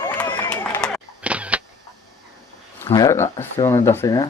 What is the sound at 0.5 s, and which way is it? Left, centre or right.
Single-lens reflex camera, centre.